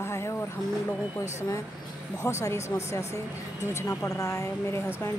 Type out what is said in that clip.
है और हम लोगों को इस समय बहुत सारी समस्या से जूझना पड़ रहा है। मेरे हस्बैंड।